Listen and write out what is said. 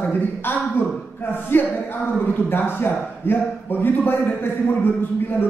Jadi anggur, khasiat dari anggur begitu dahsyat, ya, begitu banyak dari testimoni 2009,